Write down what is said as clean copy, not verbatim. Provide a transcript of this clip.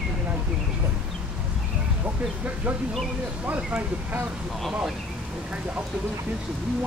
Give me an idea what it's like. Okay, we got judges over there. A lot of times the parents will come out and kind of help the little kids. So we want.